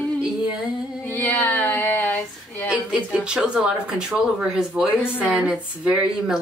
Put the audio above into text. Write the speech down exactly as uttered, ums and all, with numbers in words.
Yeah. Yeah, yeah, yeah. It, it, it shows a lot of control over his voice, and it's very.